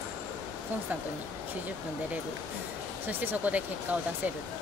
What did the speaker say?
コンスタントに90分出れる、そしてそこで結果を出せる。